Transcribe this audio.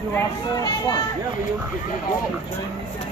You after fun. Yeah, but you go.